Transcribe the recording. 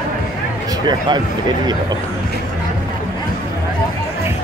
You're on video.